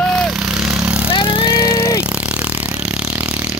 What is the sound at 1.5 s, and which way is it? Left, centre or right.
Vehicle, left.